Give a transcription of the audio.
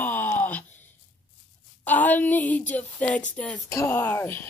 I need to fix this car.